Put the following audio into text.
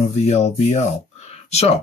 Of the LVL. So.